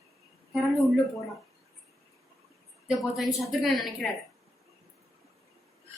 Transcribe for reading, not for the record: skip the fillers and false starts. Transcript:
திறந்து உள்ள போறான். இதை பார்த்தோன்னே சத்ருகன் நினைக்கிறார்.